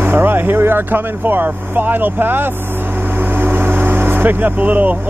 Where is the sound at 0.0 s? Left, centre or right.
Right.